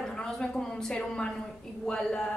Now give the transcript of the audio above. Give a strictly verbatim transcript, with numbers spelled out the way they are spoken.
No nos ven como un ser humano igual a.